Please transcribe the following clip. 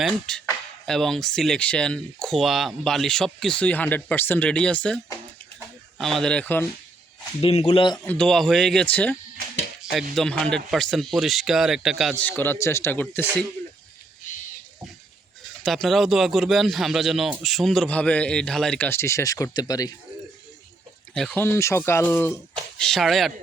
এবং সিলেকশন, খোয়া, বালি সব কিছুই 100% রেডি আছে। আমাদের এখন বিমগুলো দেওয়া হয়ে গেছে, একদম 100% পরিষ্কার একটা কাজ করার চেষ্টা করতেছি। তো আপনারাও দোয়া করবেন আমরা যেন সুন্দরভাবে এই ঢালাইয়ের কাজটি শেষ করতে পারি। এখন সকাল 8:30।